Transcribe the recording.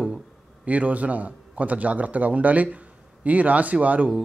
ఈ రోజున కొంత జాగ్రత్తగా ఉండాలి. ఈ రాశి వారు.